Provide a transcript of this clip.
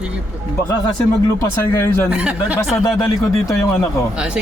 Baka kasi maglupasay kayo dyan. Basta dadali ko dito yung anak ko.